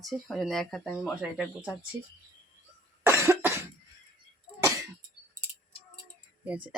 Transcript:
ওই জন্য এক হাতে আমি মশারিটা গোছাচ্ছি। ঠিক আছে।